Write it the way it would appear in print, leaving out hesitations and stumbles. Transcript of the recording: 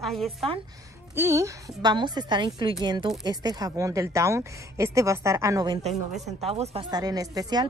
Ahí están. Y vamos a estar incluyendo este jabón del Dawn. Este va a estar a 99 centavos, va a estar en especial.